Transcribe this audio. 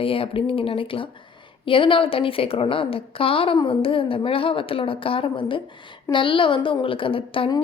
அப்படின்னு நீங்கள் நினைக்கலாம். எதனால் தண்ணி சேர்க்குறோன்னா, அந்த காரம் வந்து அந்த மிளகா வத்தலோட காரம் வந்து நல்லா வந்து உங்களுக்கு அந்த தண்ணி.